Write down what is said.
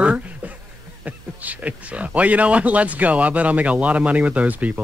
Chainsaw. Well, you know what? Let's go. I bet I'll make a lot of money with those people.